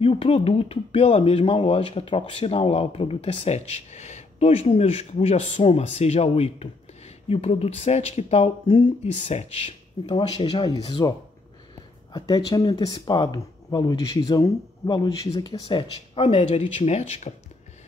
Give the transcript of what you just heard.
E o produto, pela mesma lógica, troca o sinal lá, o produto é 7. Dois números cuja soma seja 8 e o produto 7, que tal 1 e 7? Então, achei as raízes, ó. Até tinha me antecipado. O valor de x é 1, o valor de x aqui é 7. A média aritmética